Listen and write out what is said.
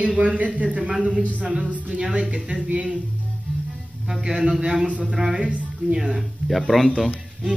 Igualmente te mando muchos saludos, cuñada, y que estés bien, para que nos veamos otra vez, cuñada. Ya pronto.